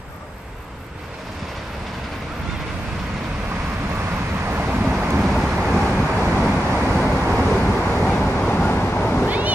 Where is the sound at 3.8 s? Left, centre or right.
Right.